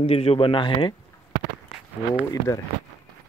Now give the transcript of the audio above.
मंदिर जो बना है वो इधर है।